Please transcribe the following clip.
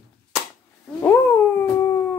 Ooh.